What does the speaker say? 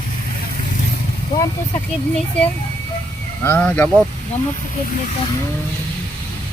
Kuan po sa kidney, sir. Ah, gamot. Gamot sa kidney to.